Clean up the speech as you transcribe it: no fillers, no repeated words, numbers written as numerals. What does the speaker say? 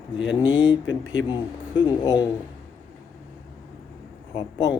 เหรียญนี้เป็นพิมพ์ครึ่งองค์ ขอบป้อง